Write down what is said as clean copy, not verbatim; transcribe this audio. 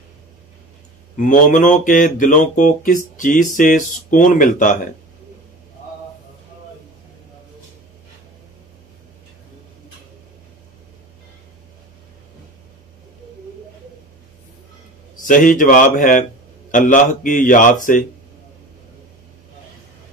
मोमिनों के दिलों को किस चीज़ से सुकून मिलता है? सही जवाब है अल्लाह की याद से।